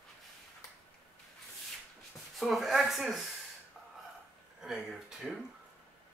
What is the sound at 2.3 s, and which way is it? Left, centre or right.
Speech, centre.